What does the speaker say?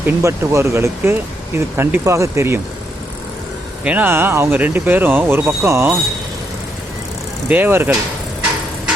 பின்பற்றுபவர்களுக்கு இது கண்டிப்பாக தெரியும். ஏன்னா அவங்க ரெண்டு பேரும் ஒரு பக்கம் தேவர்கள்.